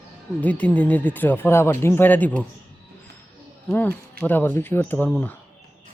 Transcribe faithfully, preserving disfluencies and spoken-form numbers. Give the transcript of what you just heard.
দুই তিন দিনের ভিতরে, পরে আবার ডিম পায়রা দিব। হ্যাঁ, পরে আবার বিক্রি করতে পারবো না।